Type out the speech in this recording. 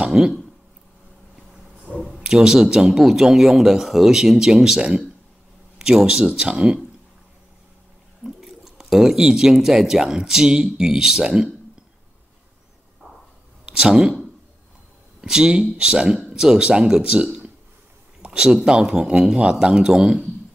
诚，就是整部中庸的核心精神，就是诚。而易经在讲机与神，诚、机、神这三个字，是道统文化当中。